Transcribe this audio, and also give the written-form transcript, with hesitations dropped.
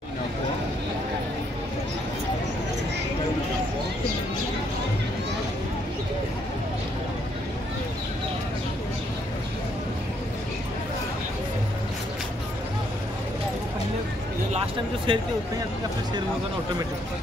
Last time जो share किया उतना ही आदमी अपने शेयर होगा ना ऑटोमेटिक।